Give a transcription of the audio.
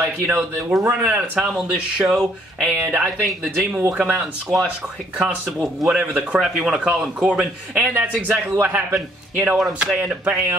Like, you know, we're running out of time on this show, and I think the Demon will come out and squash Constable, whatever the crap you want to call him, Corbin, and that's exactly what happened. You know what I'm saying? Bam!